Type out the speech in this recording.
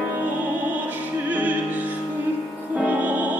Un.